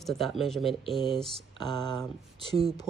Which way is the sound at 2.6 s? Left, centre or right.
Centre.